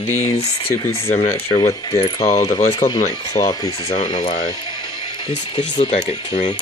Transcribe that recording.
These two pieces, I'm not sure what they're called. I've always called them like claw pieces. I don't know why. They just look like it to me.